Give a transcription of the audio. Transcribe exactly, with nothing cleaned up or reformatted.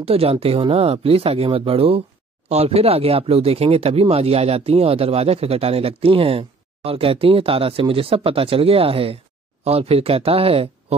तो जानते हो ना, प्लीज आगे मत बढ़ो। और फिर आगे आप लोग देखेंगे तभी माँ जी आ जाती हैं और दरवाजा खटखटाने लगती हैं और कहती हैं तारा से मुझे सब पता चल गया है। और फिर कहता है।